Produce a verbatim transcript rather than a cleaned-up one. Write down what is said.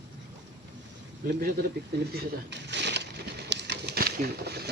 Limpyo sa ta dapit, limpyo sa ta.